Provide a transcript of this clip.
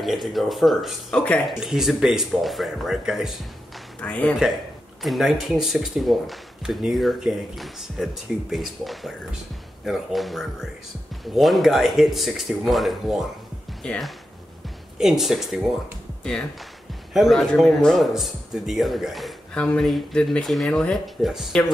I get to go first. Okay. He's a baseball fan, right, guys? I am. Okay. In 1961, the New York Yankees had two baseball players in a home run race. One guy hit 61 and won. Yeah. In 61. Yeah. How many home runs did the other guy hit? How many did Mickey Mantle hit? Yes.